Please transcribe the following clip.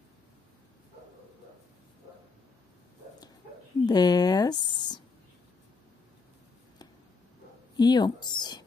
10 e 11.